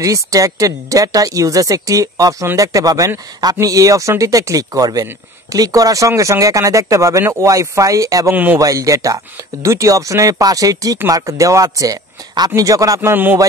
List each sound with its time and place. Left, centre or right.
0.0 s speech: right
8.3 s a man's voice: right
8.5 s speech: right
13.0 s a man's voice: right